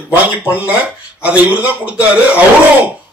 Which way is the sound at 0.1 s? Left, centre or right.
Centre.